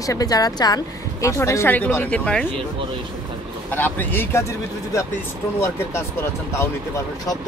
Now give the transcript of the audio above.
হিসেবে যারা চান এই ধরনের শাড়িগুলো নিতে পারেন। আর আপনি এই কাজের ভিতরে যদি আপনি স্টোন ওয়ার্কের কাজ করাচ্ছেন তাও নিতে পারবেন। সব।